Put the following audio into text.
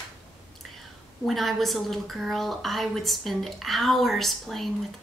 When I was a little girl, I would spend hours playing with